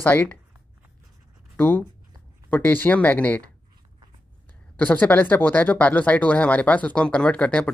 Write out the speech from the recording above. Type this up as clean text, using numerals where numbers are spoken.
Pyrolucite to potassium manganate. तो सबसे पहले स्टेप होता है जो पायरोलुसाइट ओर है हमारे पास उसको हम कन्वर्ट करते हैं।